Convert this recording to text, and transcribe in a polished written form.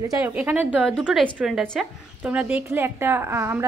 যাই হোক, এখানে দুটো রেস্টুরেন্ট আছে, তোমরা দেখলে একটা আমরা।